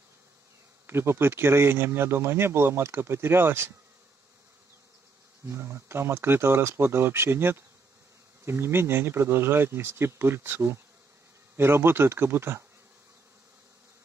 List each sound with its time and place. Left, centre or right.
0.8 s speech: right
5.5 s speech: right